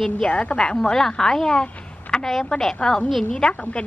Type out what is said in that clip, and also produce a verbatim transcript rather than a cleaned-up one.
Nhìn vợ các bạn, mỗi lần hỏi anh ơi em có đẹp không, ổng nhìn dưới đất, ổng kêu.